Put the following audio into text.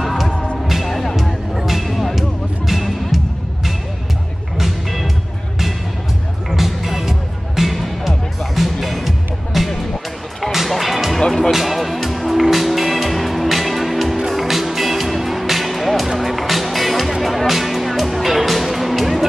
Läuft heute auch.